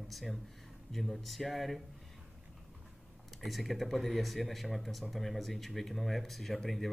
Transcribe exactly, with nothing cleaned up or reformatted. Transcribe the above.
Acontecendo de noticiário. Esse aqui até poderia ser, né, chamar atenção também, mas a gente vê que não é, porque você já aprendeu.